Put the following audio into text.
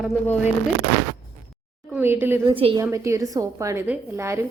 മറന്നു പോകരുത്. വീട്ടിലിരുന്ന് ചെയ്യാൻ പറ്റിയ ഒരു സോപ്പാണിത്. എല്ലാവരും.